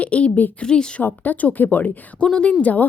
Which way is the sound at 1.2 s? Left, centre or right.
Left.